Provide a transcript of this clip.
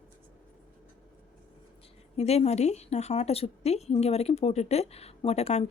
இதே மாதிரி நான் ஹார்ட்டை சுற்றி இங்கே வரைக்கும் போட்டுட்டு உங்கள்கிட்ட காமிக்கிறேன்.